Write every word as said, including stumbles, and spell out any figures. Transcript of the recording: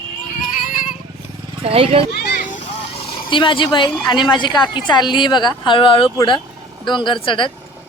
काय ग? ती माझी बहीण आणि माझी काकी चालली बघा हळूहळू पुढं डोंगर चढत.